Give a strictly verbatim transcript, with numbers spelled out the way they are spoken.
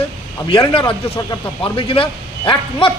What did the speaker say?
আমি জানি না রাজ্য সরকার তা পারবে কিনা। একমাত্র।